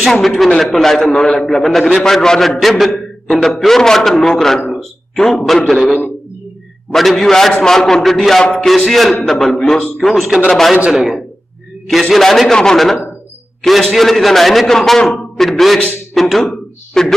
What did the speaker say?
Between electrolytes and non-electrolytes. When the graphite rods are dipped in the pure water, no current flows. क्यों? Bulb जलेगा ही नहीं। But if you add small quantity of KCl, the bulb glows. क्यों? उसके अंदर अब ion चले गए। KCl ionic compound है ना, KCl is an ionic compound, it breaks into, it